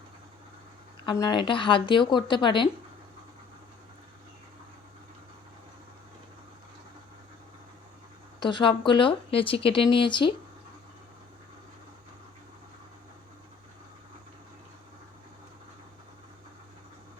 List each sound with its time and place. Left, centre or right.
1.0 s speech: centre
8.4 s speech: centre